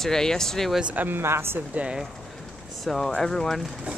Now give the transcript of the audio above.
Yesterday was a massive day, so everyone